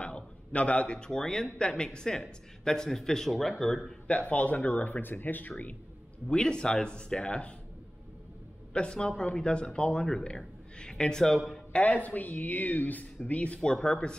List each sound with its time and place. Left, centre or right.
0.0 s speech: left; by 3.9 s centre
4.1 s speech: left
6.2 s speech: centre
8.7 s a man's voice: centre
11.7 s speech: left